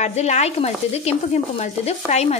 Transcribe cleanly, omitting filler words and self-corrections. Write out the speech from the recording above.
ಅದು ಲಾಯ್ಕ್ ಮಲ್ತದು ಕೆಂಪು ಕೆಂಪು ಮಲ್ತದು ಫ್ರೈ.